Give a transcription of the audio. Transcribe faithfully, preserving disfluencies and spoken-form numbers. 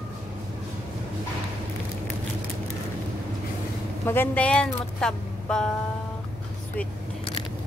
Maganda yan, mutabak sweet.